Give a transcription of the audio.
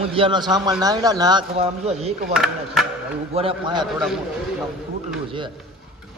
ઊંધિયાનો સામાન નાયડા નાખવા આમ જો એકવાર ઉભો રે પાયા થોડા તૂટલું છે.